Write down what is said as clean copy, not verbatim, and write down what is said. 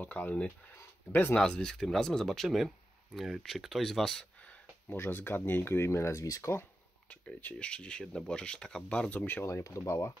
Lokalny. Bez nazwisk tym razem. Zobaczymy, czy ktoś z Was może zgadnie jego imię, nazwisko. Czekajcie, jeszcze gdzieś jedna była rzecz, taka bardzo mi się ona nie podobała.